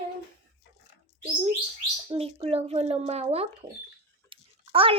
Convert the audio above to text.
Qué micrófono más guapo. Hola.